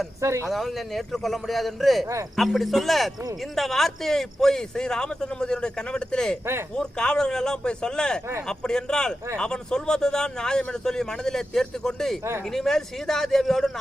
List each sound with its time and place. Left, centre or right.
0.2 s speech: right
0.4 s a man's voice: centre
6.4 s speech: right
6.7 s a man's voice: centre